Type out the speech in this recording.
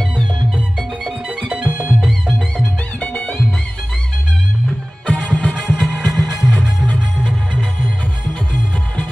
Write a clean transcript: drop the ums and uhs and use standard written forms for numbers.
(no speech)